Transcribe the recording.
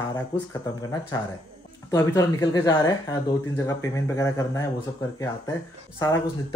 सारा कुछ खत्म करना चाह रहे हैं। तो अभी थोड़ा निकल के जा रहे हैं, 2-3 जगह पेमेंट वगैरह करना है, वो सब करके आता है, सारा कुछ।